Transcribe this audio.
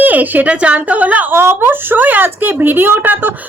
সেটা জানতে হলে অবশ্যই আজকে ভিডিওটা তো।